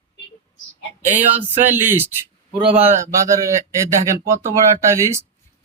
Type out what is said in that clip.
এই হচ্ছে লিস্ট পুরো বাজারে। দেখেন কত বড় একটা লিস্ট।